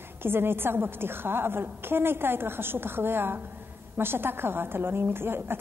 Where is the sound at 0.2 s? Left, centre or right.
Right.